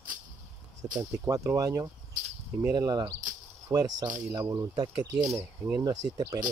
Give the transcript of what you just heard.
74 años, y miren la fuerza y la voluntad que tiene. En él no existe pereza.